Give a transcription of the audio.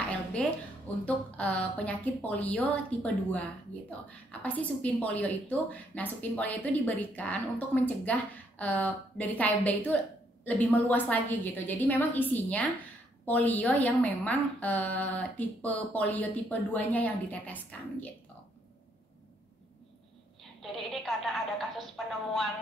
KLB untuk penyakit polio tipe 2 gitu. Apa sih Supin polio itu? Nah, Supin polio itu diberikan untuk mencegah dari KLB itu lebih meluas lagi gitu. Jadi memang isinya polio yang memang tipe polio tipe 2-nya yang diteteskan gitu. Jadi ini karena ada kasus penemuan